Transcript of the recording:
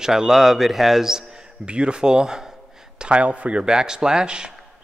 Which I love. It has beautiful tile for your backsplash.